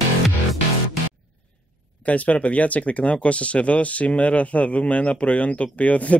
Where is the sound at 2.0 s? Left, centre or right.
Left.